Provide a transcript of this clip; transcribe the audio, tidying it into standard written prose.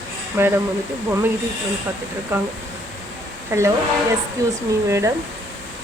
Madam வந்துட்டு பொம்மைக்கு treatment பார்த்துட்ருக்காங்க. Hello, excuse me madam.